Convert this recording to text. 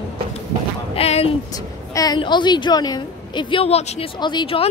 And Aussie John, if you're watching this, Aussie John,